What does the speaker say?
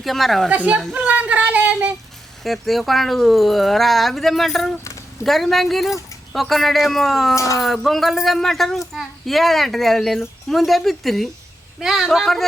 Camera పడుతున్నాను. చెప్పులు వంకరాలేమే. ఒకనాడు అవి తెమ్మంటారు గరిమంగిలు, ఒకనాడేమో గొంగళ్ళు తెమ్మంటారు. ఏదంటే నేను ముందే బిత్తిరి. ఒకటి.